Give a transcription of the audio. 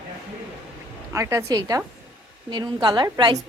আরেকটা আছে এইটা maroon colour, price.